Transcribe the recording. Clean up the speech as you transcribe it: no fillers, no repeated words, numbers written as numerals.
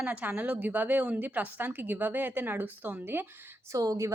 నా ఛానల్లో give away ఉంది. ప్రస్తుతానికి గివ్ అవే అయితే నడుస్తోంది. So give